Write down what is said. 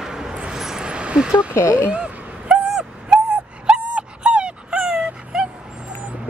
It's okay.